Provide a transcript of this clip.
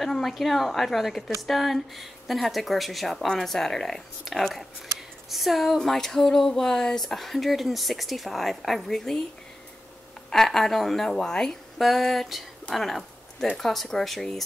And I'm like, you know, I'd rather get this done than have to grocery shop on a Saturday. Okay. So my total was 165. I don't know why, but I don't know. The cost of groceries.